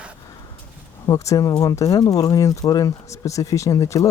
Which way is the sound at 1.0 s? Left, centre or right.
Left.